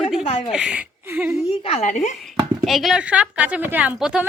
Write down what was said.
কি কালারে? এগুলো সব কাঁচা মিঠে আম। প্রথমে।